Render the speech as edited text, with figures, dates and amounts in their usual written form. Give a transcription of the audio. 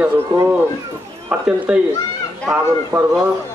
अत्यन्तै पावन पर्व।